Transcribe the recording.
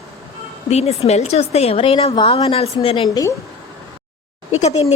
దీని స్మెల్ చూస్తే ఎవరైనా వావ్ అనాల్సిందేనండి. ఇక దీన్ని